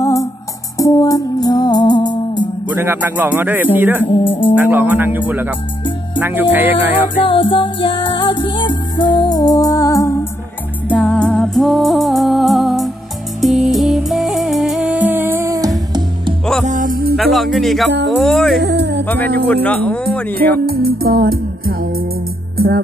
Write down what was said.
ควรยอ คุณนะครับ นักร้องเขาเด้อ เอฟซีเด้อ นักร้องเขานั่งอยู่พุ่นแล้วครับ นั่งอยู่ไกลยังไงครับ เจ้าจงอย่าคิดชั่ว ด่าพ่อตีแม่ โอ้ นักร้องอยู่นี่ครับ โอ้ย บ่แม่นอยู่พุ่นเนาะ โอ้ นี่ครับ คนก่อนเขา